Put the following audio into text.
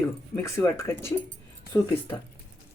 Mixie పట్టుకొచ్చి చూపిస్తా.